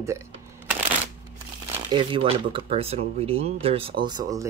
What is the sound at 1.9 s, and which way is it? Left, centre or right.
Speech, right.